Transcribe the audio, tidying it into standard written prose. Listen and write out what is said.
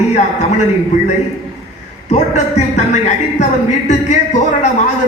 ஐயா தமிழனின் பிள்ளை தோட்டத்தில் தன்னை அடித்தவன் வீட்டுக்கே தோரணமாக.